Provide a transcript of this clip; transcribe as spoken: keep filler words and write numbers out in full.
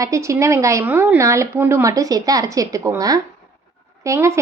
பத்து சின்ன வெங்காயமும் நாலு பூண்டும் மட்டும் சேர்த்து அரைச்சி எடுத்துக்கோங்க. தேங்காய்.